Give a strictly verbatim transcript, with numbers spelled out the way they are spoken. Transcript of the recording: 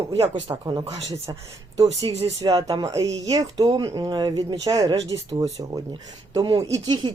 Якось так воно кажеться. То всіх зі святом. І є хто м, відмічає Рождество сьогодні. Тому і тих, і